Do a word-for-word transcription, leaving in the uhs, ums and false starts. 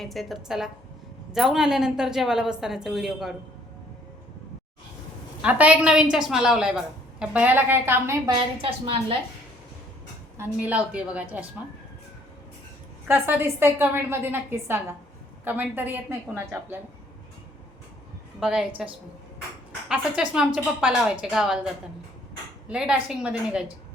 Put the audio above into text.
यायचंय. तर चला, जाऊन आल्यानंतर जेवायला बसतानाचा व्हिडिओ काढू. आता एक नवीन चष्मा लावलाय बघा. या भयाला काय काम नाही, भयाने चष्मा आणलाय आणि मी लावते बघा चष्मा. कसा दिसतंय कमेंटमध्ये नक्कीच सांगा. कमेंट तरी येत नाही कुणाच्या आपल्याला. बघा हे चष्मा, असा चष्मा आमचे पप्पा लावायचे गावाला जाताना, लय डॅशिंगमध्ये निघायचे.